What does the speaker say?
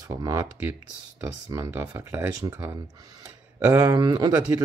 Format gibt, das man da vergleichen kann. Untertitel.